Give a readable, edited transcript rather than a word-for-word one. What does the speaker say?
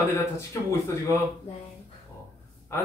안 돼. 내가 다 지켜보고 있어 지금. 네. 안.